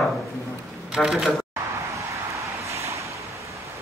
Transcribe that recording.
Dakle, kad